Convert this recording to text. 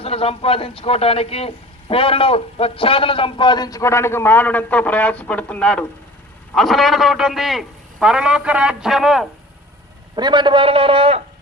సంపాదించుకోవడానికి, పేర్లు ప్రఖ్యాతులు సంపాదించుకోవడానికి మానవుడు ఎంతో ప్రయాసపడుతున్నాడు. అసలైనది ఒకటి ఉంది, పరలోక రాజ్యము. ప్రియమైన వారులారా,